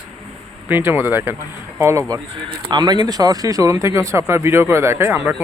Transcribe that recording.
প্রিন্টের মধ্যে দেখেন অল ওভার। আমরা কিন্তু সরাসরি শোরুম থেকে হচ্ছে আপনার ভিডিও করে দেখাই, আমরা।